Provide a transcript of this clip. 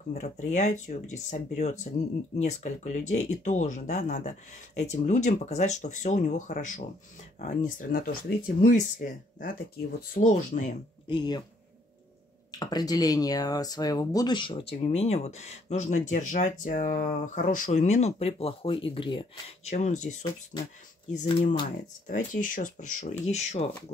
К мероприятию, где соберется несколько людей, и тоже, да, надо этим людям показать, что все у него хорошо. Несмотря на то, что, видите, мысли, да, такие вот сложные и определение своего будущего, тем не менее, вот нужно держать хорошую мину при плохой игре, чем он здесь, собственно, и занимается. Давайте еще спрошу, еще.